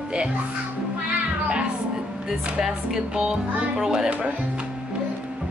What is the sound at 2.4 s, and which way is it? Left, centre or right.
Speech, centre.